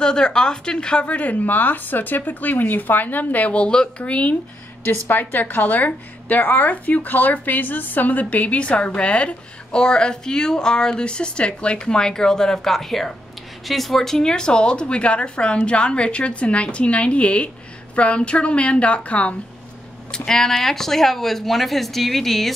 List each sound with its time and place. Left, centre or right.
0.0 s a woman's voice: centre
20.2 s speech: centre